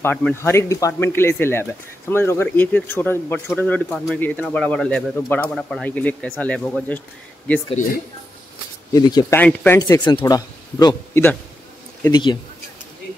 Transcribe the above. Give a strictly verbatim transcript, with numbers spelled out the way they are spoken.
Department, हर एक department के लिए ऐसे लैब है, समझ लो। अगर एक एक छोटा छोटा छोटा डिपार्टमेंट के लिए इतना बड़ा बड़ा लैब है तो बड़ा बड़ा पढ़ाई के लिए कैसा लैब होगा, जस्ट गेस करिए। ये देखिए pant pant section थोड़ा ब्रो इधर, ये देखिए।